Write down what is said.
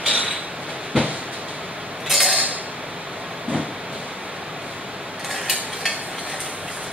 (no speech)